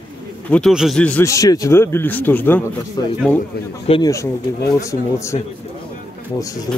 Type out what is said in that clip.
Вы тоже здесь защищаете, да, обелиск тоже, да? Конечно, молодцы, молодцы. Молодцы.